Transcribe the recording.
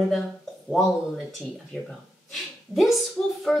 The quality of your bone. This will further